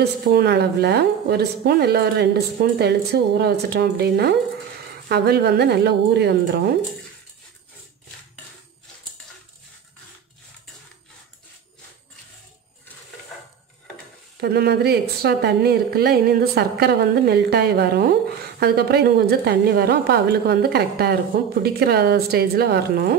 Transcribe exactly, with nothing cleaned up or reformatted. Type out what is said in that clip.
Spoon அளவில் ஒரு spoon இல்லை ஒரு ரெண்டு ஸ்பூன் தெளித்து ஊற வச்சிட்டோம் அப்படின்னா அவல் வந்து நல்லா ஊறி வந்துடும். இப்போ இந்த மாதிரி எக்ஸ்ட்ரா தண்ணி இருக்குல்ல, இனி இந்த சர்க்கரை வந்து மெல்ட் ஆகி வரும். அதுக்கப்புறம் இன்னும் கொஞ்சம் தண்ணி வரும். அப்போ அவளுக்கு வந்து கரெக்டாக இருக்கும். பிடிக்கிற ஸ்டேஜில் வரணும்.